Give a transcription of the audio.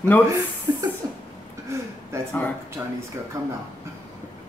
Notes. That's my Chinese girl. Come now.